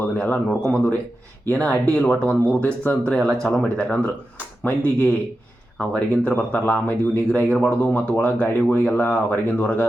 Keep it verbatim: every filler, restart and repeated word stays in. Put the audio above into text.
ಅದನ್ನೆಲ್ಲ ನೋಡ್ಕೊಂಬಂದು ರೀ. ಏನೋ ಅಡ್ಡಿ ಇಲ್ಲ, ಒಟ್ಟು ಒಂದು ಮೂರು ದಿವ್ಸ ನಂತರ ಎಲ್ಲ ಚಾಲೂ ಮಾಡಿದ್ದಾರೆ. ಅಂದ್ರೆ ಮಂದಿಗೆ ಆ ಹೊರಗಿಂತ್ರ ಬರ್ತಾರಲ್ಲ, ಆ ಮಂದಿಗೂ ನಿಗ್ರಹ ಆಗಿರಬಾರ್ದು ಮತ್ತು ಒಳಗೆ ಗಾಡಿಗಳಿಗೆಲ್ಲ ಹೊರಗಿಂದ ಹೊರಗೆ.